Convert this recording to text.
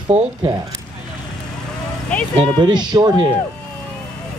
Fold cat and a British Shorthair.